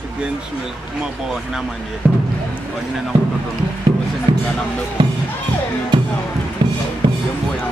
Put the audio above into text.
Nsuo mɔbɔ ɔhene amanneɛ, ɔhene no ho dodo no, ɔsɛ mekura na mbɛbɔ. Yɛmmɔ yɛn.